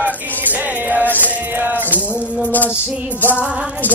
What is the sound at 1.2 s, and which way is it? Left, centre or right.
Music, right.